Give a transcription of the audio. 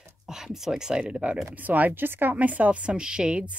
Oh, I'm so excited about it. So I've just got myself some shades.